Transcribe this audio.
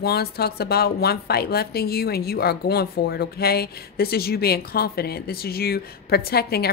Wands talks about one fight left in you and you are going for it, okay? This is you being confident. This is you protecting.